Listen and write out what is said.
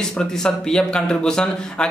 20% PF contribution.